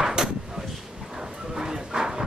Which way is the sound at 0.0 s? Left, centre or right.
Centre.